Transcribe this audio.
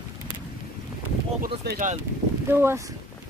Pupunta special. Duas.